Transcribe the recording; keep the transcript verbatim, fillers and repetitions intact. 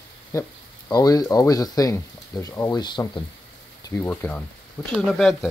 Yep, always, always a thing. There's always something to be working on, which isn't a bad thing.